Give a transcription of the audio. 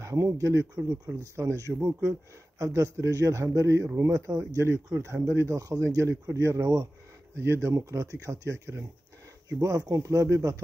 Hemû gelê Kurd û Kurdistanê ji bo ku ev destdirêjiya li hemberî rûmeta gelê Kurd, hemberî daxwazên gelê Kurd yê rewa yê demokratîk hatiye kirin. Ji bo ev komploya bê.